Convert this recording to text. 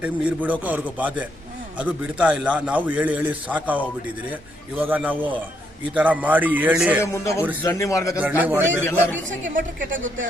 Time ನೀರು ಬಿಡೋಕ್ಕೂ ಅವ್ರಿಗೆ ಬಾಧೆ, ಅದು ಬಿಡ್ತಾ ಇಲ್ಲ. ನಾವು ಹೇಳಿ ಹೇಳಿ ಸಾಕಾಗೋಗ್ಬಿಟ್ಟಿದ್ರಿ. ಇವಾಗ ನಾವು ಈ ತರ ಮಾಡಿ ಹೇಳಿ ಮುಂದೆ ಬಂದು ಧರಣಿ ಮಾಡ್ಬೇಕಂತ ಧರಣಿ ಮಾಡ್ಬೇಕು. ದಿವ್ಸಕ್ಕೆ ಮೋಟರ್ ಕೆಟ್ಟೋಗುತ್ತೆ.